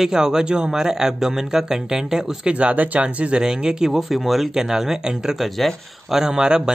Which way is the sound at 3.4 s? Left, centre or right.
Centre.